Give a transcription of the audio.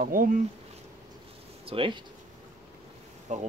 Warum? Zu Recht? Warum?